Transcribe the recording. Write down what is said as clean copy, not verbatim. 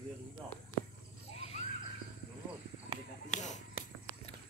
Download aplikasinya.